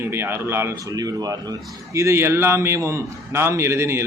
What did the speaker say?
அருளால் சொல்லிவிடுவார்கள். இது எல்லாமேவும் நாம் எழுதின.